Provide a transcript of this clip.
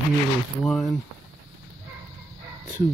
Here there's one, two.